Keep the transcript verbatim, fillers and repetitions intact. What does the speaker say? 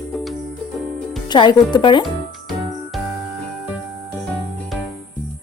Try করতে পারেন।